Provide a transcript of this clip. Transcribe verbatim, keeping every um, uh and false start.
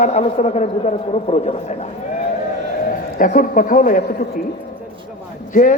আলোচনা করে বোঝার কোনো প্রয়োজন হয় না। এখন কথা হলো এতটুকুই যে।